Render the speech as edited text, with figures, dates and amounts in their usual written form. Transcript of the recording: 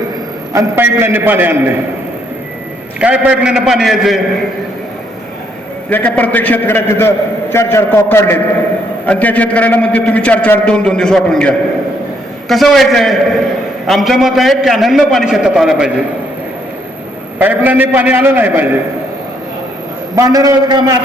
आणि पाईपलाईनने पाणी आणले. काय पाईपलाईननं पाणी यायचंय? एका प्रत्येक शेतकऱ्यात तिथं चार चार कॉक काढलेत आणि त्या शेतकऱ्याला म्हणते, तुम्ही चार चार दोन दोन दिवस वाटून घ्या. कसं व्हायचंय? आमचं मत आहे, कॅनलनं पाणी शेतात आलं पाहिजे, पाईपलाईनने पाणी आलं नाही पाहिजे. भांडणाचं काम आहे.